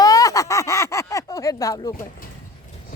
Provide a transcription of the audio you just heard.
เฮ็ดบาปลูกเลย